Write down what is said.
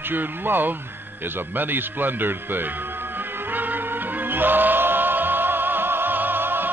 Love is a many-splendored thing. Love!